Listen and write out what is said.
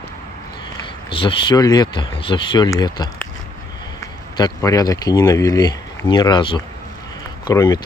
За все лето, за все лето. Так порядок и не навели ни разу. Кроме